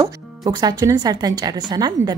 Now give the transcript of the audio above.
Box ኣችንን ሰርተን ጨርሰናል።